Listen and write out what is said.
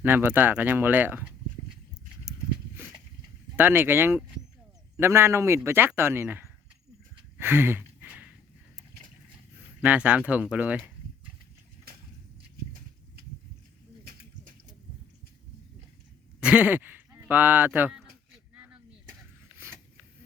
นาบ่าวต้าก็ยังบ่แล้ว ตอนนี้ก็ยังดำนาน้องมิดบ่จักตอนนี้นะ นาสามท่งป้าลุงเอ้ย ปาโธ่